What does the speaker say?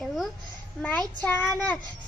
To my channel.